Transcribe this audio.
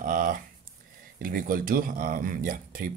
It'll be equal to, yeah, 3.